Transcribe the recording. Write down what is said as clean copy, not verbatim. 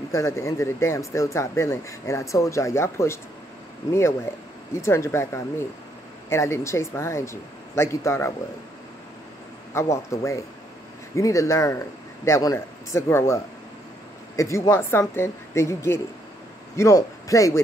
Because at the end of the day, I'm still top billing. And I told y'all, y'all pushed me away. You turned your back on me. And I didn't chase behind you like you thought I would. I walked away. You need to learn that when to grow up. If you want something, then you get it. You don't play with it.